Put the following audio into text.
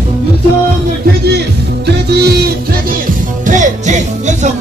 윤석열 퇴진! 퇴진! 퇴진! 퇴진! 윤석.